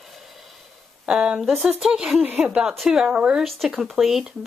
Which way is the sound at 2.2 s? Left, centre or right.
Right.